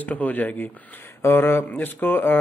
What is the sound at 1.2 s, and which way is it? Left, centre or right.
Speech, left.